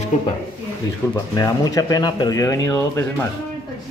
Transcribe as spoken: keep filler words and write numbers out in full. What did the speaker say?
Disculpa, disculpa, me da mucha pena, pero yo he venido dos veces más.